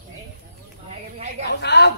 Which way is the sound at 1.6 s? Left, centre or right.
Left.